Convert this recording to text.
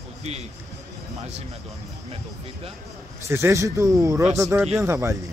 Κουντή μαζί με τον Βίντα. Στη θέση του Ρότα τώρα ποιον θα βάλει;